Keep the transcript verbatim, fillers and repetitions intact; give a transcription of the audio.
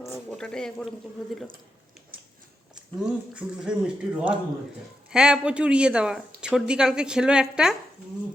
গোটাটাই একবার করে দিল। হুম, শুধু সেই মিষ্টি রস মনে হচ্ছে। হ্যাঁ, প্রচুর ইয়ে দেওয়া। সর্দি কালকে খেলো একটা। হুম।